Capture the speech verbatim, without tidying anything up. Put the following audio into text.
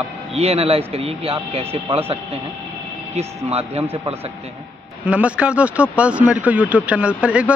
आप ये एनालाइज करिए कि आप कैसे पढ़ सकते हैं, किस माध्यम से पढ़ सकते हैं। नमस्कार दोस्तों, pulse medico YouTube channel पर एक बार।